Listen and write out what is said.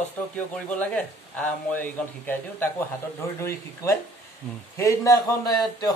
কষ্ট কিয় কৰিব লাগে, মই এইকণ শিকাই দিওঁ। তাকো হাতত ধৰি ধৰি শিকুৱাই। সেইদিনাখন তেওঁ।